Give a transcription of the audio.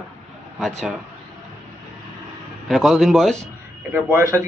আচ্ছা, এটা কতদিন বয়স? এটা বয়স আজকে।